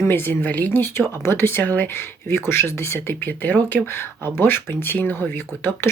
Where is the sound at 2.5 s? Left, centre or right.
Left.